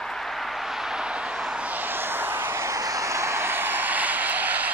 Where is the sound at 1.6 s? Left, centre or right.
Right.